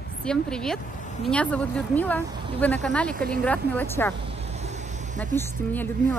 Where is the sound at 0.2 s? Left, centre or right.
Centre.